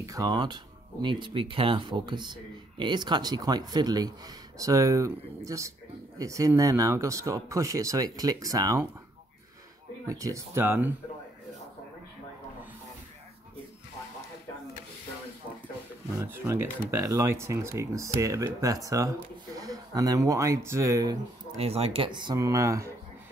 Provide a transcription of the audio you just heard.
Card. You need to be careful because it is actually quite fiddly. So just, it's in there now. I've just got to push it so it clicks out, which it's done. I just want to get some better lighting so you can see it a bit better. And then what I do is I get some